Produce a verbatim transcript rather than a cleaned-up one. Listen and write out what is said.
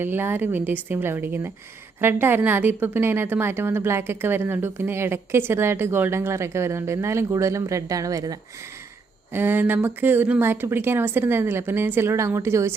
എല്ലാവരും വിൻറ്റേജ് തീമിലാണ് പിടിക്കുന്നത്. റെഡായിരുന്നു ആദ്യം, ഇപ്പോൾ പിന്നെ അതിനകത്ത് മാറ്റം വന്ന് ബ്ലാക്കൊക്കെ വരുന്നുണ്ട്. പിന്നെ ഇടയ്ക്ക് ചെറുതായിട്ട് ഗോൾഡൻ കളറൊക്കെ വരുന്നുണ്ട്. എന്നാലും കൂടുതലും റെഡാണ് വരുന്നത്. നമുക്ക് ഒരു മാറ്റി പിടിക്കാൻ അവസരം തരുന്നില്ല. പിന്നെ ഞാൻ ചിലരോട് അങ്ങോട്ട് ചോദിച്ചു.